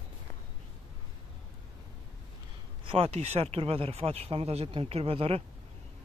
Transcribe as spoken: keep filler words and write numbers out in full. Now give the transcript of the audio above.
Fatih Hisar Türbedarı, Fatih Sultan Mehmet Hazretleri'nin türbedarı.